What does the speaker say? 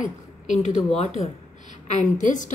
Into the water, and this